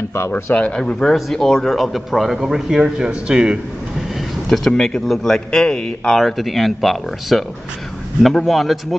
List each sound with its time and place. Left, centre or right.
0.3 s a man's voice: left; by 3.5 s centre
4.5 s a man's voice: centre